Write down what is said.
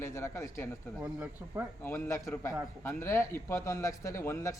Fertiliser ಹಾಕೋದು ಇಷ್ಟೇ ಅನ್ನಿಸ್ತದೆ. 1 ಲಕ್ಷ ರೂಪಾಯಿ. 1 ಲಕ್ಷ ರೂಪಾಯಿ. ಸಾಕು. ಅಂದ್ರೆ 21 ಲಕ್ಷದಲ್ಲಿ 1 ಲಕ್ಷ.